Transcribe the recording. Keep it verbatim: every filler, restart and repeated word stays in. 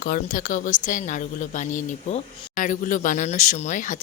গরম থাকা অবস্থায় নাড়ুগুলো বানিয়ে নিব। নাড়ুগুলো বানানোর সময় হাতে।